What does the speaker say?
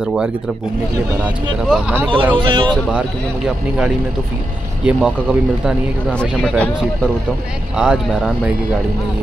Reservoir की तरफ घूमने के लिए, बैराज की तरफ। और मैं निकल आया हूँ सनरूफ से बाहर, क्योंकि मुझे अपनी गाड़ी में तो ये मौका कभी मिलता नहीं है, क्योंकि हमेशा मैं ड्राइविंग सीट पर होता हूँ। आज मेहरान भाई की गाड़ी में ये।